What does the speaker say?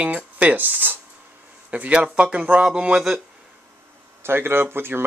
fists. If you got a fucking problem with it, take it up with your